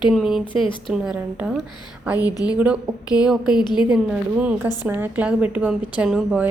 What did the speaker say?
మినిట్సే ఇస్తున్నారంట. ఆ ఇడ్లీ కూడా ఒకే ఒక ఇడ్లీ తిన్నాడు. ఇంకా స్నాక్ లాగా పెట్టి పంపించాను.